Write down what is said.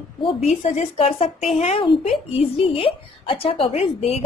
वो भी सजेस्ट कर सकते हैं, उन पे ईजिली ये अच्छा कवरेज देगा।